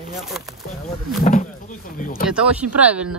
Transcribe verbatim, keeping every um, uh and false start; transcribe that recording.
Это очень правильно.